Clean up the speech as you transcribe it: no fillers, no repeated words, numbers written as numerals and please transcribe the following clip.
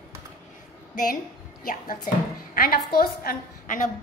Then yeah, that's it. And of course, and a